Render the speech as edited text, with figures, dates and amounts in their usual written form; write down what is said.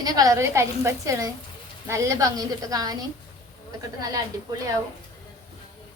പിന്നെ കളറ് കരിമ്പച്ചയാണ്. നല്ല ഭംഗിയുണ്ട് കാണാൻ. ഇതൊക്കെ ഇട്ട് നല്ല അടിപൊളിയാവും.